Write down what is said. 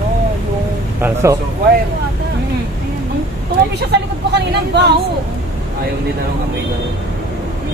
Yung Tanso. Wire. Tumabi siya sa likod ko kanina, ang baho. Ayaw nila ng amoy na.